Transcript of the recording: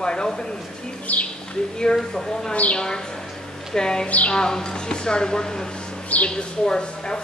Wide open, the teeth, the ears, the whole nine yards. Okay, she started working with this horse.